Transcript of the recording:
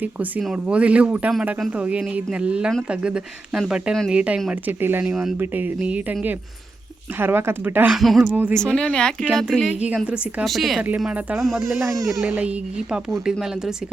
ಖುಷಿ ನೋಡ್ಬೋದು. ಇಲ್ಲಿ ಊಟ ಮಾಡಕ್ಕಂತ ಹೋಗೇನಿ. ಇದನ್ನೆಲ್ಲಾನು ತೆಗೆದು ನನ್ನ ಬಟ್ಟೆನ ನೀಟಾಗಿ ಮಡ್ಚಿಟ್ಟಿಲ್ಲ ನೀವು ಅಂದ್ಬಿಟ್ಟು ನೀಟಂಗೆ ಹರ್ವಾಕತ್ಬಿಟ್ಟ ನೋಡ್ಬೋದು ಇಲ್ಲಿ. ಸೋನಿಯನ್ ಯಾಕೆ ಈಗಂತೂ ಸಿಕ್ಕಾಪಟ್ಟೆ ತರಲೆ ಮಾಡತ್ತಾಳ. ಮೊದಲೆಲ್ಲ ಹಂಗೆ ಇರಲಿಲ್ಲ. ಈಗ ಈ ಪಾಪ ಹುಟ್ಟಿದ ಮೇಲೆ ಅಂತೂ.